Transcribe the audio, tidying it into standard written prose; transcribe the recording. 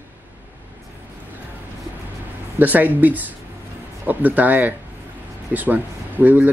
The side beads of the tire. This one. We will